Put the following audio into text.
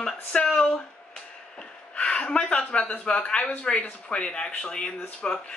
So, my thoughts about this book. I was very disappointed actually in this book.